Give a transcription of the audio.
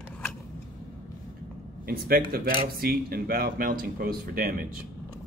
Inspect the valve seat and valve mounting post for damage.